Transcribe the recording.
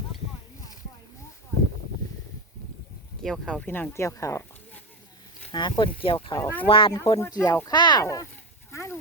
เกี่ยวเขาพี่น้องเกี่ยวเขา หาคนเกี่ยวเขาวานคนเกี่ยวข้าว หาลูก